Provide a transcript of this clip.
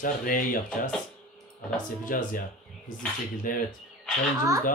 R yapacağız. Aras yapacağız ya. Hızlı bir şekilde, evet. Challenge'ımız devam.